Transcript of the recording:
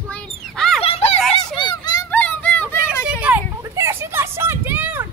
Plane. Ah! Boom, boom, boom, boom, boom, boom, boom. My parachute got shot down.